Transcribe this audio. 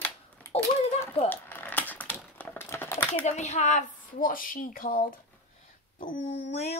Oh, where did that go? Okay, then we have, what's she called?